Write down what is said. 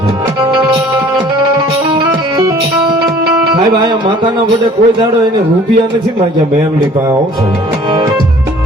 સાહેબ, આયા માતાના વડે કોઈ દાડો એને રૂપિયા નથી માંગ્યા મેલડી પાસે. આવો સાહેબ.